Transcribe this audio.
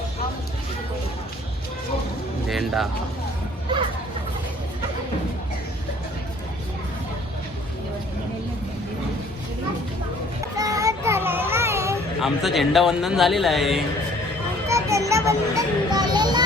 झेंडा. आमचं झेंडा वंदन झालेलं आहे. आमचा झेंडा वंदन झालेला.